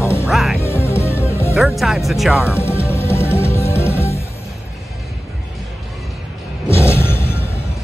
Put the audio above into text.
All right. Third time's the charm.